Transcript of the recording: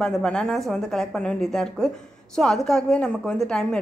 அந்த பனானாஸை வந்து கலெக்ட் பண்ண வேண்டியதாக இருக்குது. ஸோ அதுக்காகவே நமக்கு வந்து டைம்.